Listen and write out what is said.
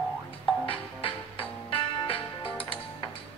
(no speech)